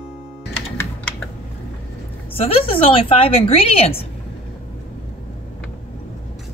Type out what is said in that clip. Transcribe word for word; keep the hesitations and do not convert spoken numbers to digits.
So this is only five ingredients.